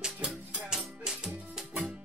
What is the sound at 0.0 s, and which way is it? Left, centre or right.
Music, centre.